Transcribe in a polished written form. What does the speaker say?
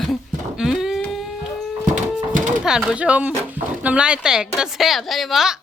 ท่านผู้ชม น้ำลายแตกจะแซ่บใช่ไหมบ่?